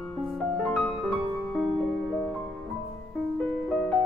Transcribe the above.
(no speech)